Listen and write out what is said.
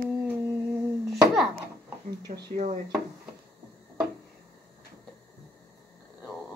Жвала. Ничего, съела я тебя.